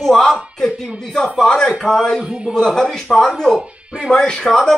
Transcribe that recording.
Qua che ti invito a fare al canale YouTube Votato al Risparmio, prima che scada.